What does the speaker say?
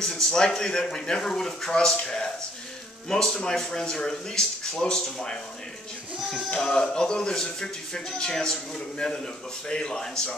It's likely that we never would have crossed paths. Most of my friends are at least close to my own age. Although there's a 50-50 chance we would have met in a buffet line somewhere.